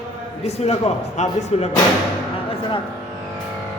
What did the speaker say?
বিসমিল্লাহ কর, হ্যাঁ, বিসমিল্লাহ কর, হ্যাঁ, রাখ।